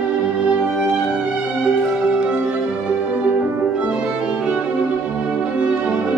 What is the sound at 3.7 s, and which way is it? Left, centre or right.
Music, centre.